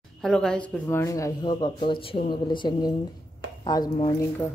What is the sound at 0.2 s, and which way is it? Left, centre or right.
Speech, centre.